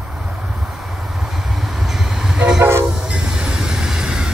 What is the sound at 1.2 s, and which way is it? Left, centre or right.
Vehicle, centre.